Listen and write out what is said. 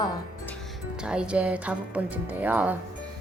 자, 이제 다섯 번째인데요.